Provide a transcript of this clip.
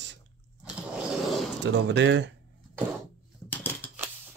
Put that over there.